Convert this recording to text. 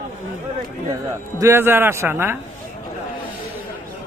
2000 আশা না?